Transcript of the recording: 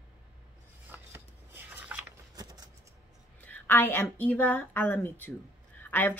I am Eva Alamitu. I have